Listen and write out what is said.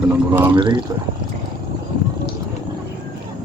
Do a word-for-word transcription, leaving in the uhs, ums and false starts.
Ito na marami rito.